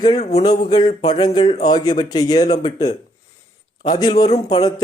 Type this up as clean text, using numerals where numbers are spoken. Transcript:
உணவுகள், பழங்கள் ஆகியவற்றை ஏலம் விட்டு அதில் வரும் பணத்தை.